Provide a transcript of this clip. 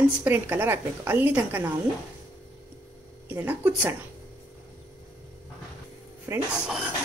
Transparent colour ಆಗಬೇಕು. ಅಲ್ಲಿ ತನಕ ನಾವು ಇದನ್ನು ಕುದಿಸೋಣ ಫ್ರೆಂಡ್ಸ್.